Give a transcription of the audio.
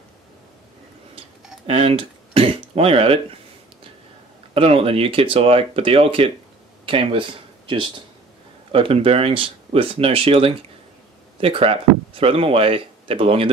And while you're at it, I don't know what the new kits are like, but the old kit came with just open bearings with no shielding. They're crap. Throw them away. They belong in the